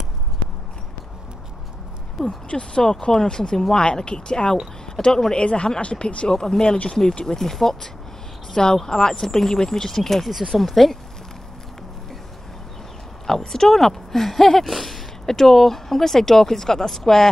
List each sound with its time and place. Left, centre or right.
2.2 s speech: left
5.4 s speech: left
6.3 s speech: centre
6.6 s speech: left
7.6 s speech: centre
8.8 s speech: left
13.5 s speech: centre
15.2 s speech: centre